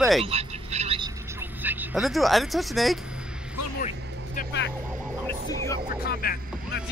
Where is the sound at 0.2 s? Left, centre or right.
Centre.